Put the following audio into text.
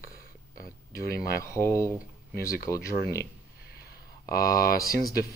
during my whole musical journey. Since the